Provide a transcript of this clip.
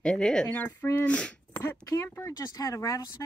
It is. And our friend Pep Camper just had a rattlesnake.